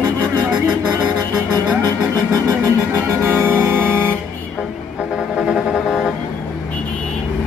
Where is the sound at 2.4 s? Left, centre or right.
Right.